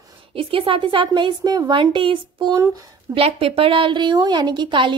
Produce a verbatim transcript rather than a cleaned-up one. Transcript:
इसके साथ ही साथ मैं इसमें one teaspoon black pepper डाल रही हूँ, यानी कि काली।